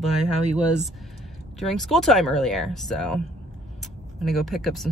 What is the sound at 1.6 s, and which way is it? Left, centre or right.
Speech, centre.